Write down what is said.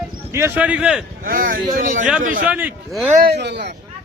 কি সৈনিক রে? বিএনপি সৈনিক।